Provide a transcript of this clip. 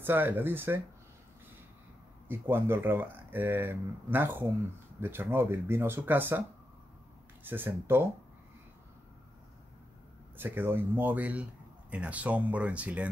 Él la dice. Y cuando el Nahum de Chernobyl vino a su casa, se sentó, se quedó inmóvil, en asombro, en silencio.